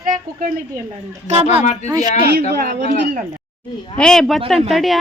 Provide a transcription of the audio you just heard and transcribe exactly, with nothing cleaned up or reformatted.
ಕುಕ್ಕೊಂಡಿದ್ಯಲ್ಲ ಅಂದೆ. ಕಬಾಬ್. ಒಂದಿಲ್ಲಲ್ಲ. ಏ ಬತ್ತನ್ ತಡಿ.